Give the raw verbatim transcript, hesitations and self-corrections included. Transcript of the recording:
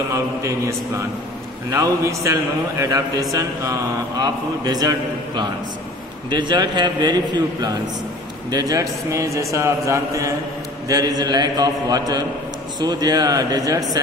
Mountainous plant. Now we shall know adaptation uh, of desert plants. Desert have very few plants. Deserts में जैसा आप जानते हैं, there is a lack of water, so there deserts.